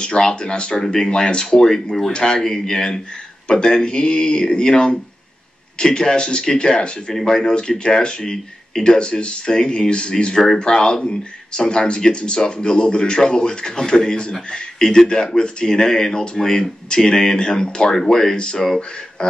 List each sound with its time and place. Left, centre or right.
0.2 s a man's voice: left
0.9 s speech: centre
1.2 s a man's voice: left
2.4 s a man's voice: centre